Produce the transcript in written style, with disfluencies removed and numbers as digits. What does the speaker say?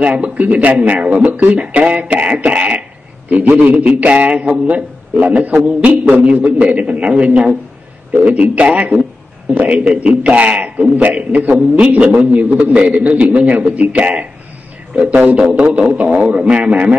Ra bất cứ cái trang nào và bất cứ ca cả cạ thì chỉ riêng cái chữ ca không đó là nó không biết bao nhiêu vấn đề để mình nói với nhau. Rồi cái chữ cá cũng vậy, rồi chữ ca cũng vậy, nó không biết là bao nhiêu cái vấn đề để nói chuyện với nhau về chữ cà. Rồi tô tổ tố tổ tổ, rồi ma mà má.